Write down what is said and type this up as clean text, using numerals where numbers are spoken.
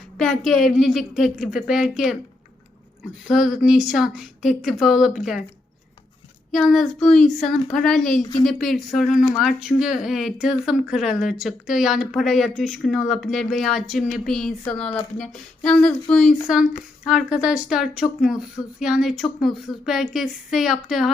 Belki evlilik teklifi, belki söz nişan teklifi olabilir. Yalnız bu insanın parayla ilgili bir sorunu var. Çünkü tılsım kralı çıktı. Yani paraya düşkün olabilir veya cimri bir insan olabilir. Yalnız bu insan arkadaşlar çok mutsuz. Yani çok mutsuz. Belki size yaptığı